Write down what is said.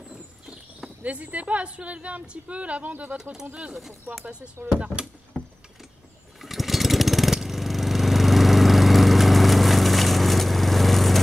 N'hésitez pas à surélever un petit peu l'avant de votre tondeuse pour pouvoir passer sur le tas.